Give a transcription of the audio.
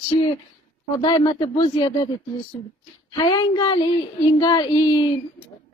چی خدای مته بو زیادہ دیتی اسور۔ ہیہ انگار ای۔